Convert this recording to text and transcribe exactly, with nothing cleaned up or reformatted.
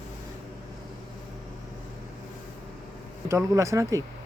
জলগুলো আছে না ঠিক?